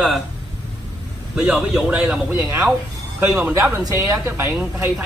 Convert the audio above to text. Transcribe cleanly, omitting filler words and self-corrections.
Bây giờ ví dụ đây là một cái dàn áo, khi mà mình ráp lên xe các bạn hay thấy.